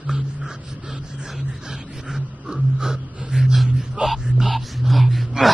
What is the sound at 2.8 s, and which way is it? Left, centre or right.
Music, centre.